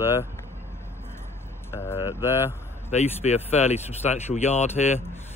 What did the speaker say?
There. There used to be a fairly substantial yard here.